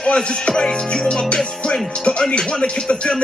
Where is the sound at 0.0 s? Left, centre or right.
Left.